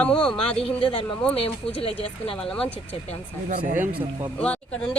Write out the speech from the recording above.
మాది హిందూ ధర్మము, మేము పూజలు చేసుకునే వాళ్ళము అని చెప్పాము సార్. ఇక్కడ ఉండే.